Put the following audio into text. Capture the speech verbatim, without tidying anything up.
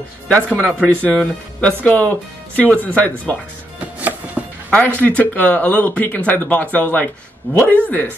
That's coming out pretty soon. Let's go see what's inside this box. I actually took a, a little peek inside the box. I was like, what is this?